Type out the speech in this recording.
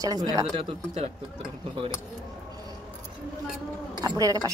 Challenge দিবা। 1000 টাকা তোর তুলতে রাখ, তোর পকেটে। আপুর এর আগে।